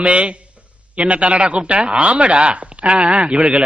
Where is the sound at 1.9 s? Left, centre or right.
Right.